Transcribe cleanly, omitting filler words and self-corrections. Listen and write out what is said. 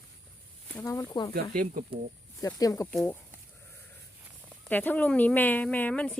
ระวังมันควมค่ะ เกือบเต็มกระโปง เกือบเต็มกระโปง แต่ทั้งลุมนี้แม่มันสิ